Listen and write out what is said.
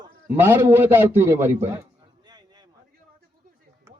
મારું હોય તો આવતી રે મારી પાસે.